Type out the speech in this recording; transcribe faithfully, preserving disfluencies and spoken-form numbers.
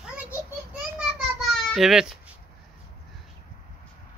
Onu getirdin mi baba? Evet.